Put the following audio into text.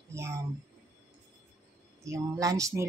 Yan. Ito yung lunch nila.